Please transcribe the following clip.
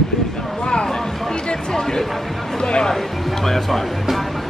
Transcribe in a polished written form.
Wow. He did too. Oh, that's fine.